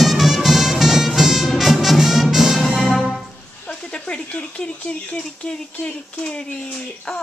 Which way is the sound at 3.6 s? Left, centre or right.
Left.